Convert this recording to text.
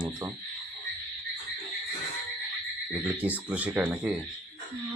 মতো। এগুলো কি স্কুলে শেখায় নাকি?